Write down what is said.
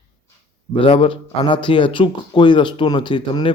બરાબર? આનાથી અચૂક કોઈ રસ્તો નથી. તમને.